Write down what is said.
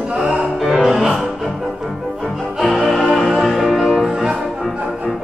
(no speech)